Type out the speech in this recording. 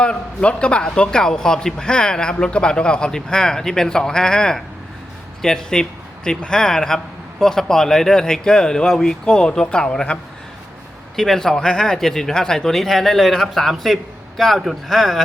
รถกระบะตัวเก่าขอบ 15 นะครับ รถกระบะตัวเก่าขอบ 15 ที่เป็น 255 70 15 นะครับ พวก Sport Rider Tiger หรือว่า Vigo ตัวเก่านะครับ ที่เป็น 255 70 15 ใส่ตัวนี้แทนได้เลยนะครับ 39.5